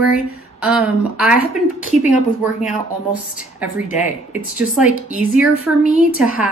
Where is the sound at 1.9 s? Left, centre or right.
Centre.